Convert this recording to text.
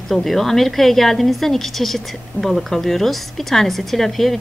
Oluyor. Amerika'ya geldiğimizden iki çeşit balık alıyoruz. Bir tanesi tilapia, bir